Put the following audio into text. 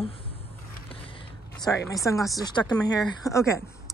Sorry, my sunglasses are stuck in my hair. Okay.